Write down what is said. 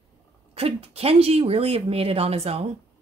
Could Kenji really have made it on his own?